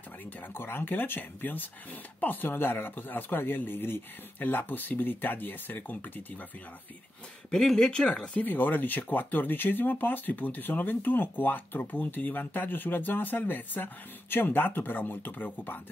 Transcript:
Ma l'Inter ancora anche la Champions, possono dare alla squadra di Allegri la possibilità di essere competitiva fino alla fine. Per il Lecce la classifica ora dice 14° posto, i punti sono 21, 4 punti di vantaggio sulla zona salvezza. C'è un dato però molto preoccupante.